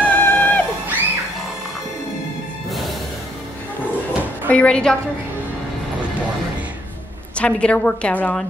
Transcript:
Are you ready, doctor? I was born ready. Time to get our workout on.